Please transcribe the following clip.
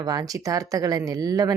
ವಾಂಛಿತಾರ್ಥಗಳನ್ನೆಲ್ಲವನ್ನು.